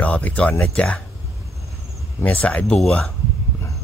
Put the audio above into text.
รอไปก่อนนะจ๊ะ แม่สายบัว